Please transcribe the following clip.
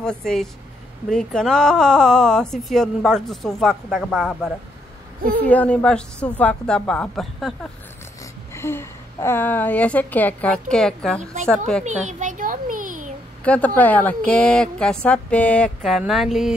Vocês brincando, ó, se enfiando embaixo do sovaco da Bárbara. Enfiando embaixo do sovaco da Bárbara. Ah, e essa é Queca, Queca, Sapeca. Vai dormir, vai dormir. Canta pra ela, Queca, sapeca, nariz.